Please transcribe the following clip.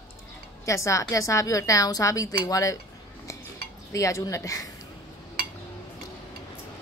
ပြတ်စားပြတ်စားပြီးတော့တန်အောင်စားပြီးသေသွားတဲ့သေရကျိုးနဲ့တယ်။